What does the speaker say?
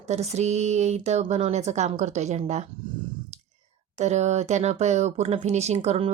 तर श्री इथं बनवण्याचं काम करतोय झेंडा. तर त्यानं पूर्ण फिनिशिंग करून.